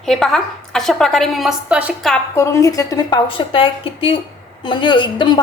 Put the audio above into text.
हे पहा, अशा प्रकारे मी मस्त असे काप करून घेतले. तुम्ही पाहू शकताय किती म्हणजे एकदम.